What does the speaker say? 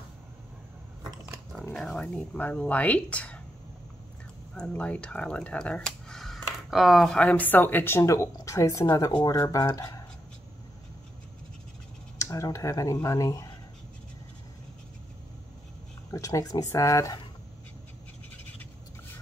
So now I need my light Highland Heather. Oh, I am so itching to place another order, but I don't have any money, which makes me sad.